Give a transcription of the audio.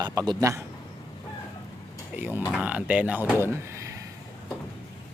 Pagod na. Yung mga antena ho doon.